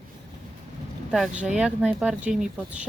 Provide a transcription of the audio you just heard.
Także jak najbardziej mi potrzebne.